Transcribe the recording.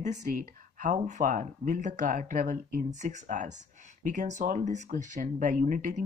This rate, how far will the car travel in 6 hours? We can solve this question by unitary